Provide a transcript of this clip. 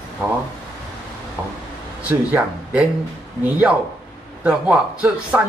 好，好，是这样。连你要的话，这三。